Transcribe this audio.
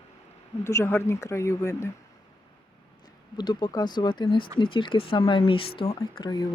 Дуже гарні краєвиди. Буду показувати не тільки саме місто, а й краєвиди.